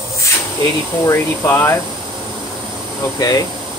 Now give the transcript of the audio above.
84, 85. Okay.